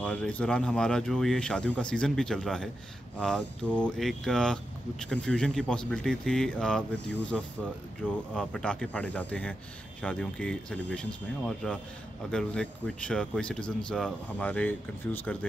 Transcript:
और इस दौरान हमारा जो ये शादियों का सीज़न भी चल रहा है, तो एक कुछ कन्फ्यूजन की पॉसिबिलिटी थी with use of जो पटाखे फाड़े जाते हैं शादियों की सेलिब्रेशंस में, और अगर उन्हें कोई सिटीजन्स हमारे कंफ्यूज कर दें।